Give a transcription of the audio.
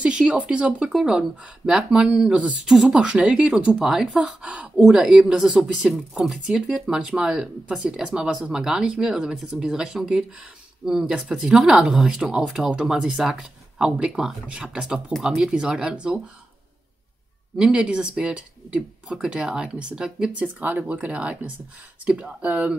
Sich hier auf dieser Brücke, dann merkt man, dass es zu super schnell geht und super einfach oder eben, dass es so ein bisschen kompliziert wird. Manchmal passiert erstmal was, was man gar nicht will. Also wenn es jetzt um diese Rechnung geht, dass plötzlich noch eine andere Rechnung auftaucht und man sich sagt, Augenblick mal, ich habe das doch programmiert, wie soll das so? Nimm dir dieses Bild, die Brücke der Ereignisse. Da gibt es jetzt gerade Brücke der Ereignisse. Es gibt